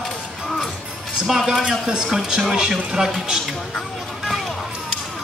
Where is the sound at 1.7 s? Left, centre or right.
Centre.